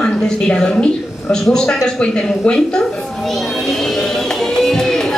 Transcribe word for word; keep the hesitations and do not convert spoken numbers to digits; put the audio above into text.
Antes de ir a dormir. ¿Os gusta que os cuenten un cuento?